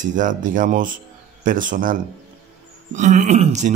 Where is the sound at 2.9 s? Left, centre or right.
Centre.